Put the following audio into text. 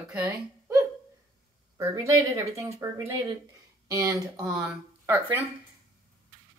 Okay? Woo! Bird related, everything's bird related. And, all right, Freedom.